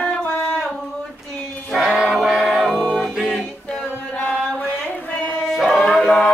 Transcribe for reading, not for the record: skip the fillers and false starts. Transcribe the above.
Sewe uhdi. Sohla wehwe. Sohla.